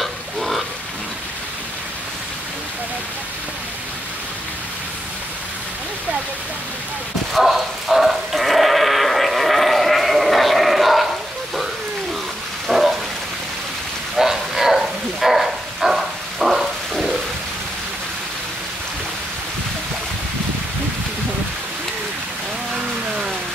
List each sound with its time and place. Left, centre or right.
0.0 s frying: centre
7.3 s sheep: centre
12.6 s bow-wow: centre
14.1 s bow-wow: centre